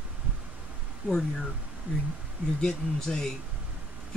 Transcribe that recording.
Where you're getting, say,